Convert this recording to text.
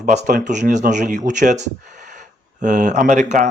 Bastogne, którzy nie zdążyli uciec.